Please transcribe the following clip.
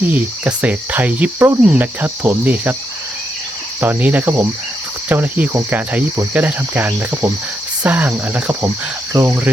ที่เกษตรไทยญี่ปุ่นนะครับผมนี่ครับ ตอนนี้นะครับผมเจ้าหน้าที่โครงการไทยญี่ปุ่นก็ได้ทำการนะครับผมสร้างนะครับผมโรงเรือน